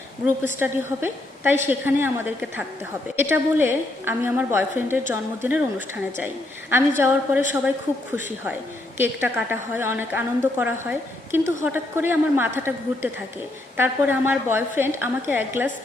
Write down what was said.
Group study হবে, তাই সেখানে আমাদেরকে থাকতে হবে। এটা বলে আমি আমার বয়ফ্রেন্ডের জন্মদিনের অনুষ্ঠানে যাই। আমি যাওয়ার পরে সবাই খুব খুশি হয়, কেকটা কাটা হয়, অনেক আনন্দ করা হয়। কিন্তু হঠাৎ করে আমার মাথাটা ঘুরতে থাকে। তারপরে আমার বয়ফ্রেন্ড আমাকে এক গ্লাস